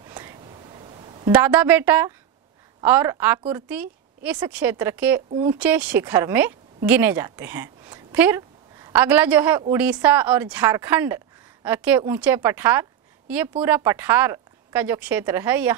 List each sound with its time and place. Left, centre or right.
0.1 s whispering: centre
1.3 s a woman's voice: centre